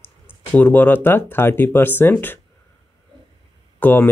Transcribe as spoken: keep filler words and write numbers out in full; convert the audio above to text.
উর্বরতা thirty percent কমে।